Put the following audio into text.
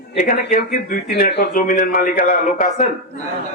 এখানে কেউ কি 2-3 একর জমিনের মালিকানা লোক আছেন?